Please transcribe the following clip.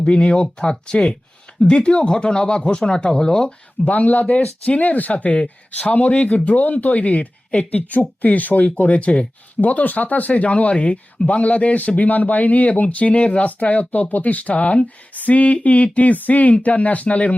বিনিয়োগ থাকছে। দ্বিতীয় ঘটনা বা ঘোষণাটা হলো, বাংলাদেশ চীনের সাথে সামরিক ড্রোন তৈরির একটি চুক্তি সই করেছে। গত 27শে জানুয়ারি বাংলাদেশ বিমান বাহিনী এবং চীনের রাষ্ট্রায়ত্ত প্রতিষ্ঠান CETC ইন্টারন্যাশনালের